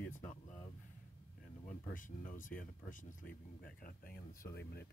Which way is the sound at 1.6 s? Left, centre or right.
Left.